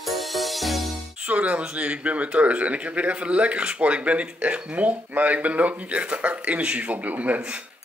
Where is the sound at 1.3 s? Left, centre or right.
Right.